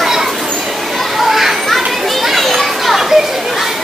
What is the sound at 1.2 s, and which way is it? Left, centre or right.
Children playing, centre.